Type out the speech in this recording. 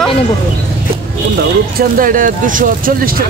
নেবো। কোনটা রূপচান্দা? এটা 240 টাকা।